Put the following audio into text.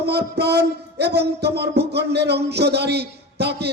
তোমার প্রাণ এবং তোমার ভূখণ্ডের অংশধারী, তাকে।